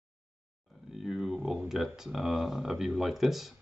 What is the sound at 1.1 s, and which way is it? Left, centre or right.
Speech, centre.